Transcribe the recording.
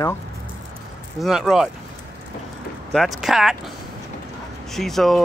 Isn't that right? That's Cat. She's a